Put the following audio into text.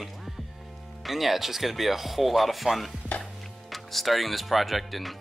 And yeah, it's just gonna be a whole lot of fun starting this project and